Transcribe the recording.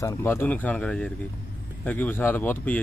وادھو نقصان کریا جی ایتکی۔ ایتکی برسات بہت پئی ہے۔